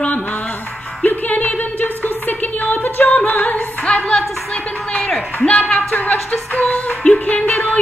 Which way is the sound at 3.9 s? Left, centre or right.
Centre.